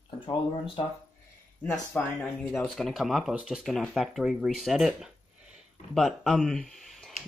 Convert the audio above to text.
controller and stuff. And that's fine, I knew that was going to come up. I was just going to factory reset it. But,